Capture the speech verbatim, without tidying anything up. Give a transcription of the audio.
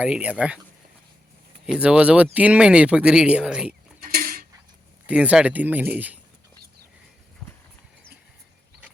Ready आता ही जवळजवळ तीन महिने फक्त रेडी आहे बघा ही, तीन साडेतीन महिन्याची.